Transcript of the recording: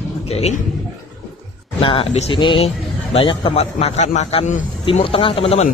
Oke. Nah, di sini banyak tempat makan-makan Timur Tengah, teman-teman.